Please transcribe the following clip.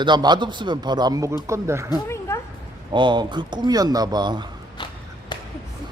나 맛없으면 바로 안 먹을 건데. 꿈인가? 어, 그 꿈이었나 봐.